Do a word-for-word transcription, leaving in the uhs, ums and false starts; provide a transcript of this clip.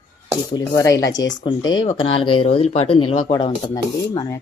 ఈ పులిహోర ఇలా చేసుకుంటే ఒక నాలుగైదు రోజుల పాటు నిల్వ కూడా ఉంటుందండి. మనం.